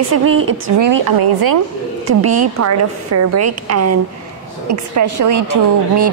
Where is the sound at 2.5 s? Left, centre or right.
Right.